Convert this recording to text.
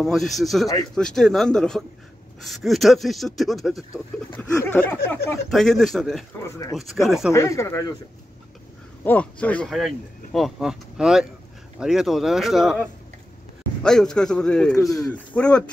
マジです。そしてなんだろう、スクーターと一緒ってことはちょっと大変でしたね。そうですね。お疲れ様です。早いから大丈夫ですよ。あ、そうです。だいぶ早いんで。はい。ありがとうございました。はい、お疲れ様です。これは。